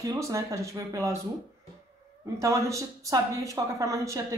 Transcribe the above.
Quilos, né, que a gente veio pela Azul. Então a gente sabia que de qualquer forma a gente ia ter.